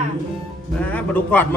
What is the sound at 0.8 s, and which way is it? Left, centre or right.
Speech, centre.